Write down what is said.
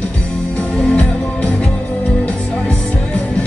Whatever words I say.